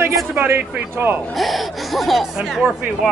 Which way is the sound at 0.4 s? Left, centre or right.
Right.